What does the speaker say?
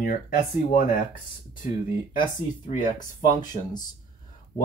Your SE1X to the SE3X functions.